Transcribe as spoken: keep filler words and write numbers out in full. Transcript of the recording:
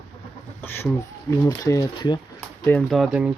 Kuşumuz yumurtaya yatıyor. Benim daha demin.